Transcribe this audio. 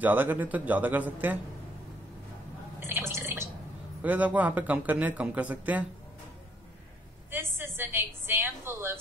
ज़्यादा करनी है तो ज़्यादा कर सकते हैं। अगर आपको यहाँ पे कम करने हैं कम कर सकते हैं। This is an example of